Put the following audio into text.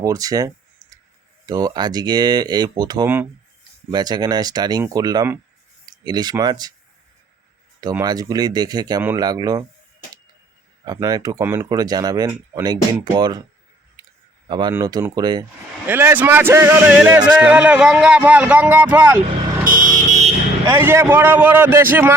পড়ছে। তো আজকে এই প্রথম বেচাকেনা স্টার্টিং করলাম ইলিশ মাছ। তো মাছগুলি দেখে কেমন লাগলো আপনারা একটু কমেন্ট করে জানাবেন। অনেক দিন পর আবার নতুন করে ইলিশ মাছ হয়ে গেল, ইলিশ হয়ে গেল, গঙ্গা ফল, গঙ্গা ফল। এই যে বড় বড় দেশি।